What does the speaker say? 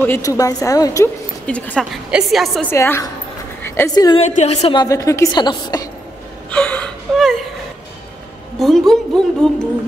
Et tout, bagay sa yo et tout. Li di konsa, e si asansè a, e si l rete ansanm avèk nou, kisa n ap fè? Boum, boum, boum, boum, boum.